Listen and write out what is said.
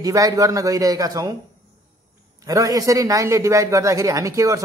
Divide गर्न गइरहेका छौँ र यसरी 9ले डिभाइड गर्दाखेरि हामी के गर्छौँ?